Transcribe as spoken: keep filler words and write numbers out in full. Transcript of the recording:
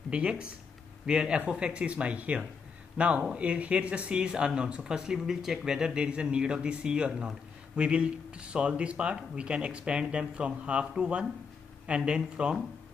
Dx, where f of x is my here. Now here is a c is unknown, so firstly we will check whether there is a need of the c or not. We will solve this part. We can expand them from half to one and then from